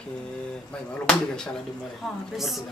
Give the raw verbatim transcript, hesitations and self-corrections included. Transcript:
Okay, may waa lagu dhigaa insha Allah, dhib male. Ha, bes.